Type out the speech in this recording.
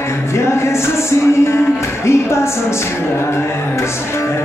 El viaje es así y pasan ciudades.